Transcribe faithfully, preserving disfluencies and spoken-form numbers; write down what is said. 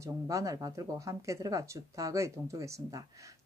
종반을 받들고 함께 들어가 주탁의 동쪽에 선다.